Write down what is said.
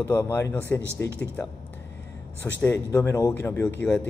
ことは周りのせいにして生きてきた。そして2度目の大きな病気がやって